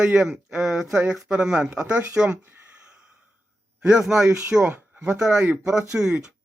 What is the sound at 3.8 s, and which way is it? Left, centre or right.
Speech, centre.